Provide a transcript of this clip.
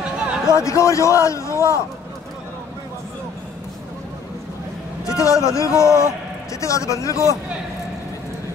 좋아, 리커버리 좋아, 좋아. Z guard 만들고, Z guard 만들고.